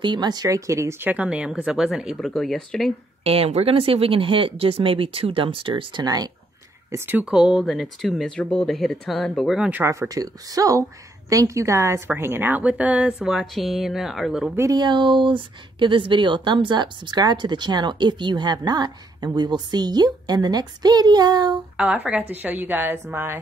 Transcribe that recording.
Feed my stray kitties, check on them because I wasn't able to go yesterday. And we're going to see if we can hit just maybe 2 dumpsters tonight. It's too cold and it's too miserable to hit a ton, but we're going to try for 2. So thank you guys for hanging out with us, watching our little videos. Give this video a thumbs up, subscribe to the channel if you have not, and we will see you in the next video. Oh, I forgot to show you guys my